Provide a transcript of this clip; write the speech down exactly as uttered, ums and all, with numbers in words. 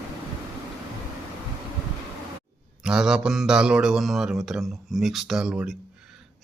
आज आपण दालवडे बनवणार आहे मित्रांनो, मिक्स दालवडे.